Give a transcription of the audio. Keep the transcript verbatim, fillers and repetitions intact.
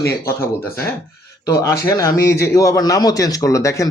নিয়ে কথা বলতেছে। হ্যাঁ, তো আসেন, আমি যে ও আবার নামও চেঞ্জ করলো, দেখেন।